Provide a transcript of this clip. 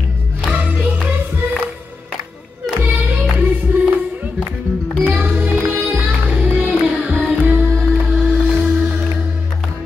Happy Christmas, Merry Christmas, la la la la la.